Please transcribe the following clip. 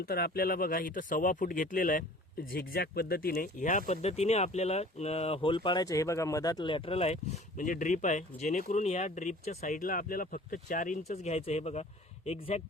नंतर आपल्याला बघा इथं 1.25 फूट घेतलेलं आहे झिगझॅग पद्धतीने. ह्या पद्धतीने आपल्याला होल पाडायचं. हे बघा, मधात लॅटरल आहे, म्हणजे ड्रीप आहे, जेणेकरून ह्या ड्रीपच्या साईडला आपल्याला फक्त 4 इंचच घ्यायचं. हे बघा, एक्झॅक्ट.